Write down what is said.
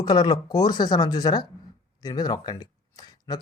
కలర్లో కోర్సెస్ అని చూసారా, దీని మీద నొక్కండి.